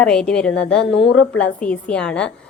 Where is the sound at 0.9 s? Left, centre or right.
Left.